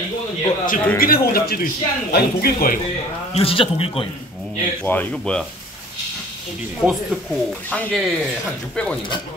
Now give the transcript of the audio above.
이거 지금 독일에서 온 잡지도 있어. 아니, 독일 거예요. 이거 진짜 독일 거예요. 와, 이거 뭐야? 코스트코 한 개에 한 600원인가?